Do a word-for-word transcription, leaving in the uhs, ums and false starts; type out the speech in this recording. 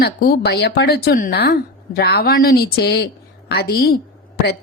నాకు భయపడుచున్న రావణునిచే అది.